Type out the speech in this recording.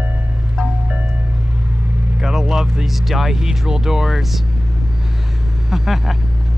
Gotta love these dihedral doors.